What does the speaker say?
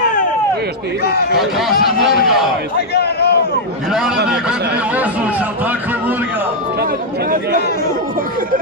Pa kaže Murga. I naredne godine Vozuć, jel tako, Murga?